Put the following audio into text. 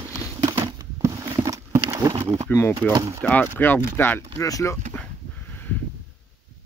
Oups, je trouve plus mon préorbital. Ah, préorbital, juste là.